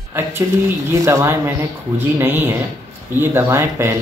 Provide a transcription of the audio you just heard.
Actually ये दवाएं मैंने खोजी नहीं है, ये दवाएं पहले।